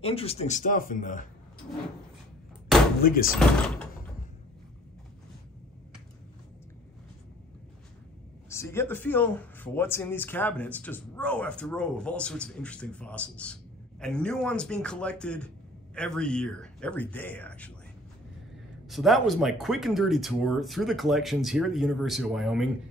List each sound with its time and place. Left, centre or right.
0.0 s speech: centre
3.0 s speech: left
3.3 s speech: centre
8.5 s speech: centre
18.9 s speech: centre